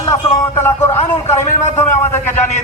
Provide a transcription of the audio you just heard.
আল্লাহ সুবহানাহু ওয়া তাআলা কোরআনুল কারীমের মাধ্যমে আমাদেরকে জানিয়ে।